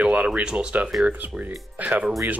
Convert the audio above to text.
Get a lot of regional stuff here because we have a regional